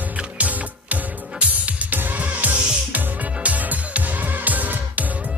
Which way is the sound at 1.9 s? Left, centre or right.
Right.